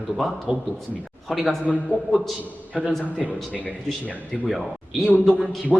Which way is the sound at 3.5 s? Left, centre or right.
Left.